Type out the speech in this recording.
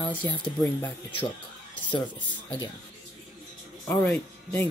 You have to bring back the truck to service again. Alright, thanks.